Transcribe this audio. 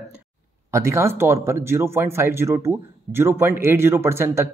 अधिकांश तौर पर 0.50 to 0.80% तक।